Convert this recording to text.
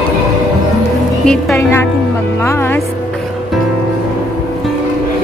Need pa rin natin mag-mask.